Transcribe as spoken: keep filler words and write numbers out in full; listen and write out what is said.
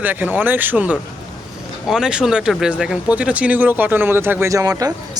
দেখেন অনেক সুন্দর, অনেক সুন্দর একটা ড্রেস। দেখেন প্রতিটা চিনিগুলো কটনের মধ্যে থাকবে এই জামাটা।